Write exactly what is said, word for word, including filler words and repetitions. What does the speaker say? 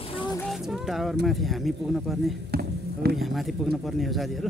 टावरमाथि हामी पुग्न पर्ने हो, यहाँ माथि पुग्न पर्ने हो साथीहरू।